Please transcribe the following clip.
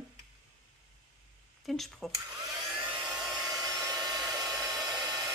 Den Spruch.